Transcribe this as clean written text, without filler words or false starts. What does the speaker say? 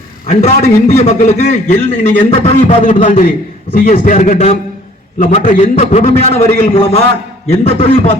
அன்றாட இந்திய மக்களுக்கு நீங்க எந்த தொழில் பார்த்துக்கிட்டு தான் சரி, சிஎஸ்டியா இருக்கட்டும், இல்ல மற்ற எந்த கொடுமையான வரிகள் மூலமா எந்த தொழில் பார்த்து.